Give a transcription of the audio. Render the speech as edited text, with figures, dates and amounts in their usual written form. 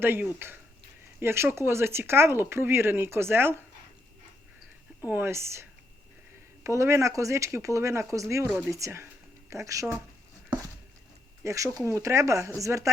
Дають. Якщо кого зацікавило, провірений козел. Ось. Половина козичків, половина козлів родиться. Так що, якщо кому треба, звертайтеся.